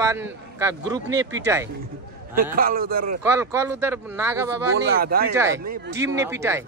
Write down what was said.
का ग्रुप ने पिटाए। कल उधर नागा बाबा ने पिटाए, टीम ने पिटाए।